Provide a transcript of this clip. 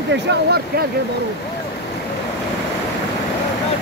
Deja awar kerge baro.